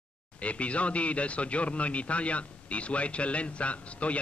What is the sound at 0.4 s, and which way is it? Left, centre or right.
A man's voice, left.